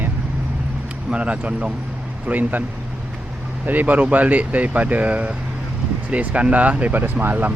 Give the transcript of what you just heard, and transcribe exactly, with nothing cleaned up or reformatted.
Menara Condong, Teluk Intan. Tadi baru balik daripada Seri Iskandar daripada semalam.